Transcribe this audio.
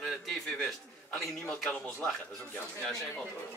TV West. Alleen niemand kan om ons lachen, dat is ook jammer. Ja, zijn wel trouwens.